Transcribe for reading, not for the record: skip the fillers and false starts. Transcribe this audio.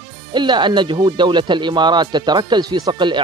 إلا أن جهود دولة الإمارات تتركز في صقل.